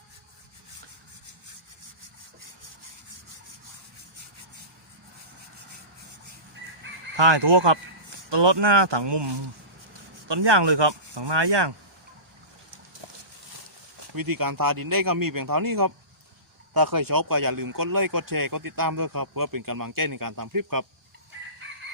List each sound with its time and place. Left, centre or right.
7.2 s speech: right
14.2 s speech: right